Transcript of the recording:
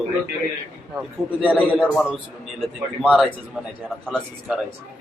ते फोटो द्यायला गेल्यावर मला उचलून नेलं त्यांनी, मारायचंच म्हणायचं, याला खलासच करायचं.